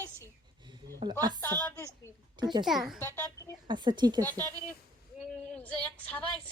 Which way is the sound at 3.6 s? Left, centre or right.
Centre.